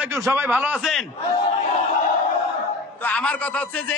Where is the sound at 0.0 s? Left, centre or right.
Centre.